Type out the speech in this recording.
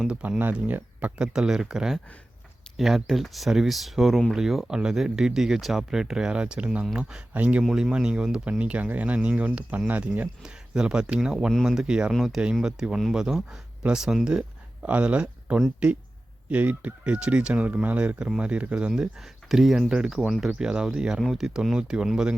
வந்து பண்ணாதீங்க. பக்கத்தில் இருக்கிற ஏர்டெல் சர்வீஸ் ஷோரூம்லேயோ அல்லது டிடிஹெச் ஆப்ரேட்டர் யாராச்சும் இருந்தாங்கன்னா அவங்க மூலிமா நீங்கள் வந்து பண்ணிக்காங்க. ஏன்னா நீங்கள் வந்து பண்ணாதீங்க. இதில் பார்த்தீங்கன்னா 1 மந்த்துக்கு 259-உம் ப்ளஸ் வந்து அதில் 28 HD சேனலுக்கு மேலே இருக்கிற மாதிரி இருக்கிறது வந்து 300க்கு 1 ருபி, அதாவது 299.